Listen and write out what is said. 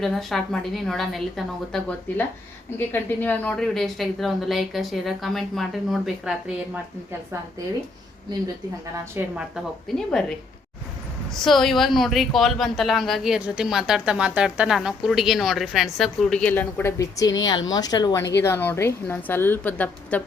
ವಿಡಿಯೋನ ಸ್ಟಾರ್ಟ್ ಮಾಡೀನಿ. ನೋಡೋಣ ಎಲ್ಲಿ ತನಕ ಹೋಗುತ್ತಾ ಗೊತ್ತಿಲ್ಲ. ಹಾಗೆ ಕಂಟಿನ್ಯೂ ಆಗಿ ನೋಡ್ರಿ. ವಿಡಿಯೋ ಇಷ್ಟ ಆಗಿದ್ರೆ ಒಂದು like, share, comment ಮಾಡಿರಿ. ನೋಡ್ಬೇಕು ರಾತ್ರಿ ಏನು ಮಾಡ್ತೀನಿ ಕೆಲಸ ಅಂತೇಳಿ. ನಿಮ್ಮ ಜೊತೆ ಹಂಗೆ ನಾನು ಶೇರ್ ಮಾಡ್ತಾ ಹೋಗ್ತೀನಿ, ಬರ್ರಿ. ಸೊ ಇವಾಗ ನೋಡ್ರಿ, ಕಾಲ್ ಬಂತಲ್ಲ, ಹಂಗಾಗಿ ಅದ್ರ ಜೊತೆ ಮಾತಾಡ್ತಾ ಮಾತಾಡ್ತಾ ನಾನು ಕುರುಡಿಗೆ ನೋಡ್ರಿ ಫ್ರೆಂಡ್ಸ, ಕುರುಡಿಗೆ ಎಲ್ಲನೂ ಕೂಡ ಬಿಚ್ಚೀನಿ. ಆಲ್ಮೋಸ್ಟ್ ಅಲ್ಲಿ ಒಣಗಿದಾವೆ ನೋಡ್ರಿ. ಇನ್ನೊಂದು ಸ್ವಲ್ಪ ದಪ್ಪ ದಪ್ಪ.